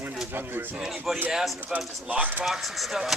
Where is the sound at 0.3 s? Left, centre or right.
Right.